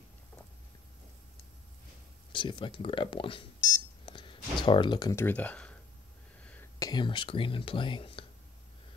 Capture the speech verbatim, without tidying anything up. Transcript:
See if I can grab one. It's hard looking through the camera screen and playing.